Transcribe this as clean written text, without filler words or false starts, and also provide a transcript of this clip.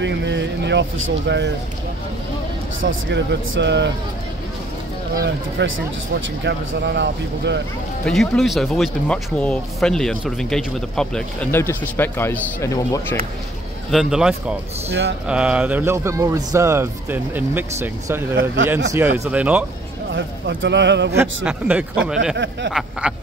In the office all day, it starts to get a bit depressing just watching cameras. I don't know how people do it. But you Blues, though, have always been much more friendly and sort of engaging with the public, and no disrespect, guys, anyone watching, than the lifeguards. Yeah. They're a little bit more reserved in mixing, certainly the NCOs, are they not? I don't know how that works. No comment. Yeah.